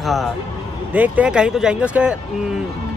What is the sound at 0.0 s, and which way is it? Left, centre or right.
Speech, centre.